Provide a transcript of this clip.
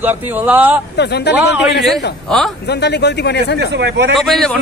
गर्थेँ होला। जनताले गल्ती भनेको छ नि त। जनताले गल्ती भनेको छ नि त। तपाईँले।